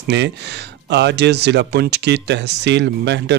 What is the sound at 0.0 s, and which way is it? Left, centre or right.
Speech, right.